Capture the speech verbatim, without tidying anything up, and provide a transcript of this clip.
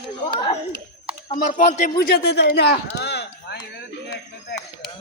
আমার পন্থে বুঝাতে দেয় না।